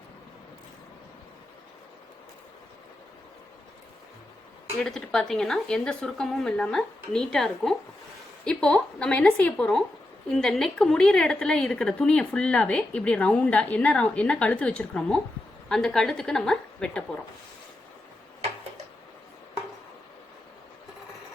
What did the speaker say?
எடுத்துட்டு பார்த்தீங்கன்னா எந்த சுருக்கமும் இல்லாமல் நீட்டாக இருக்கும். இப்போது நம்ம என்ன செய்ய போகிறோம், இந்த நெக்கு முடிகிற இடத்துல இருக்கிற துணியை ஃபுல்லாகவே இப்படி ரவுண்டாக என்ன கழுத்து வச்சுருக்கிறோமோ அந்த கழுத்துக்கு நம்ம வெட்ட போகிறோம்.